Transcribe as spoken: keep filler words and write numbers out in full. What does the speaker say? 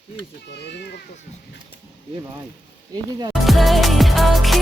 কি হয়েছে তোর, এরকম করতেছিস? এ ভাই, এই যে। Play, I'll keep.